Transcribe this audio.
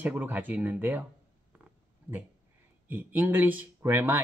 책으로 가지고 있는데요. 네, 이 English Grammar.